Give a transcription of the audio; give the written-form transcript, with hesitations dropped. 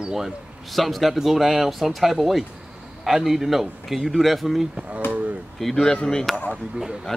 One. Something's got to go down some type of way. I need to know. Can you do that for me? Already. Can you do that for me? I can do that. I